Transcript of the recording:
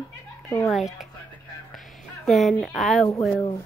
like, then I will.